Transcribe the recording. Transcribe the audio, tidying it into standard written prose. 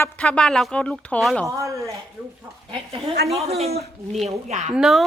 ถ้าบ้านเราก็ลูกท้อเหรอ ท้อแหละลูกท้อแต่ อันนี้คือ เหนียวหยาบ No.